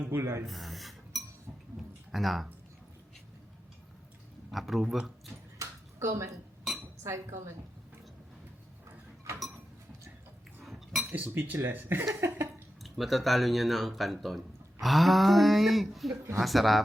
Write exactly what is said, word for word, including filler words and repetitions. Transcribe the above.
Gulay. Ano? Approve? Comment. Side comment. Speechless. Matatalo niya na ang kanton. Ay! Masarap.